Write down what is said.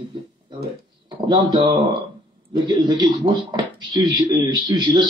Nɛam, dagi i tmurt, je te laisse.